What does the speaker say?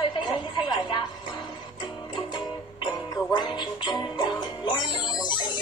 非常之清涼㗎。整個晚上直到亮。